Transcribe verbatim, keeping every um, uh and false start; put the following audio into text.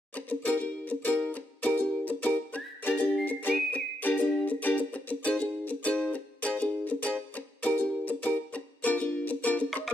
(no speech)